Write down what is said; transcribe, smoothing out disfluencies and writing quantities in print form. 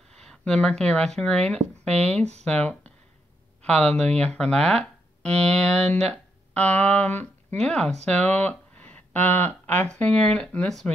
the Mercury retrograde phase, so hallelujah for that. And yeah, so I figured this week.